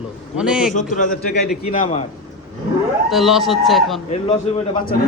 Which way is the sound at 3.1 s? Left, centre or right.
Centre.